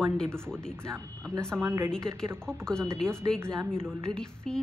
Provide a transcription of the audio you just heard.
One day before the exam. अपना सामान ready करके रखो, because on the day of the exam you'll already feel.